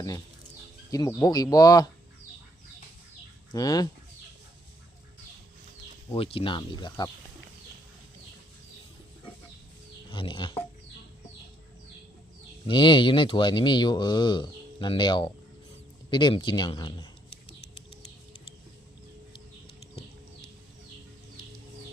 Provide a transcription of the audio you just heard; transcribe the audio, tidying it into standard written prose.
นี่ กินบกบกอีกบ่ ฮะ โอ้ย กินน้ำอีกแล้วครับ อันนี้อ่ะ นี่อยู่ในถ้วยนี่มีอยู่ เออ นั่นแล้ว ไปเล่มกินหยังหั่น